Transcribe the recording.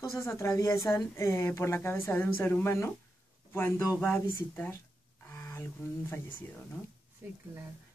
Cosas atraviesan por la cabeza de un ser humano cuando va a visitar a algún fallecido, ¿no? Sí, claro.